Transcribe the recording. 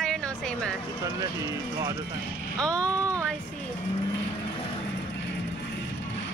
Higher no, same ah. He turn left, he go other side. Oh, I see.